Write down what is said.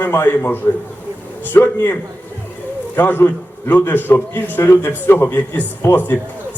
Ми маємо жити. Сьогодні кажуть люди, що більше люди всього в якийсь спосіб.